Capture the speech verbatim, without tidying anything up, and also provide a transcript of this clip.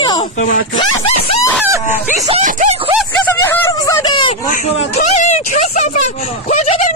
خفه شو! بیشرف، کسکش، بی حروم زاده. تو این کثافت کجا داری؟